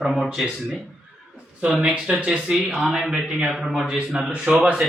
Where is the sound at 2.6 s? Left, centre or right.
Centre.